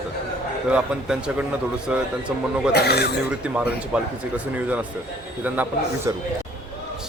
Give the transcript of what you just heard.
तर आपण त्यांच्याकडनं थोडंसं त्यांचं मनोगत आणि निवृत्ती महाराजांच्या पालखीचे कसं नियोजन असतं ते त्यांना आपण विचारू.